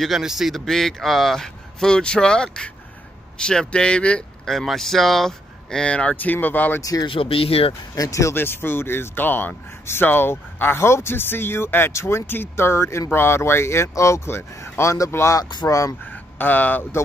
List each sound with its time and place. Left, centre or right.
0.0 s a man's voice: centre
4.5 s a man's voice: centre
6.3 s speech: left
7.9 s speech: left
8.4 s speech: left
15.6 s speech: left